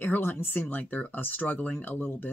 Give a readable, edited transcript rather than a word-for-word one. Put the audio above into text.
Airlines seem like they're struggling a little bit.